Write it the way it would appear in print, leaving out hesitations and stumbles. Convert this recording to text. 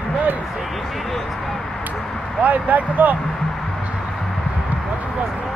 Ready. All right, back them up.